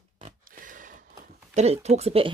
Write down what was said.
Then it talks a bit